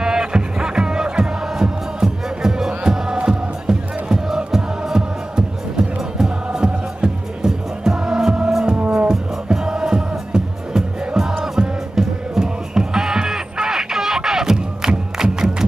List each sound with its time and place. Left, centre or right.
0.0 s music: centre